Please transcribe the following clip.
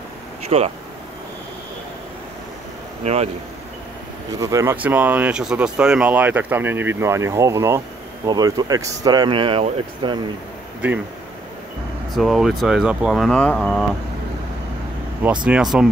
Škoda. Nevadí. Že toto je maximálne, čo sa dostanem, ale aj tak tam není vidno ani hovno, lebo je tu extrémne, ale extrémny dym. Celá ulica je zaplavená a vlastne ja som